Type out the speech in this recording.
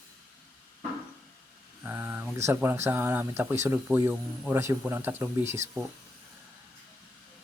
Magdasal po lang sa namin tapos isunod po yung orasyon po ng tatlong beses po.